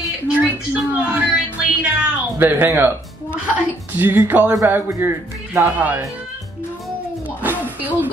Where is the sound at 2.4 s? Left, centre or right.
Right.